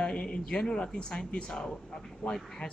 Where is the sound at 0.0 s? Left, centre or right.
Left.